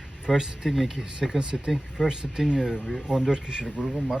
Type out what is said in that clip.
First sitting, second sitting. First sitting bir 14 kişilik grubum var.